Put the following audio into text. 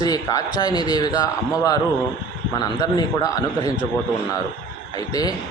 శ్రీ కాత్యాయని దేవిగా అమ్మవారు మనందరినీ కూడా అనుగ్రహించబోతూ ఉన్నారు. అయితే.